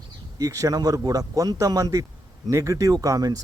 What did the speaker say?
ఈ క్షణం వరకు కూడా కొంతమంది నెగిటివ్ కామెంట్స్.